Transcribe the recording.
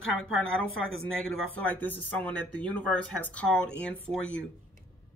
Karmic partner, I don't feel like it's negative. I feel like this is someone that the universe has called in for you.